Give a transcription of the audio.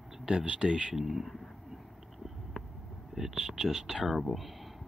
The devastation, it's just terrible.